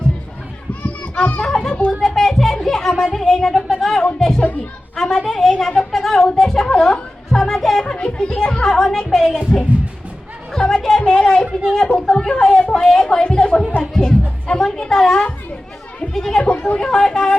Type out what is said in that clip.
আপনারা হয়তো বুঝতে পেরেছেন যে আমাদের এই নাটকটা করার উদ্দেশ্য কি। আমাদের এই নাটকটা করার উদ্দেশ্য হলো, সমাজে এখন ইভটিজিং এর হার অনেক বেড়ে গেছে। সমাজে মেয়েরা ইভটিজিং এর ভুক্তভোগী হয়ে ভয়ে ঘরের ভিতর বসে থাকছে। এমনকি তারা ইভটিজিং এর ভুক্তভোগী হওয়ার কারণে।